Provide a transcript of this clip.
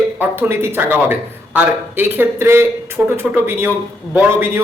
অর্থনীতি চাঙ্গা হবে। আর এই ক্ষেত্রে ছোট ছোট বিনিয়োগ, বড় বিনিয়োগ।